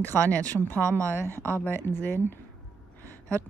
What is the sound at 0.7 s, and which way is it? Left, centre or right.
Speech, centre.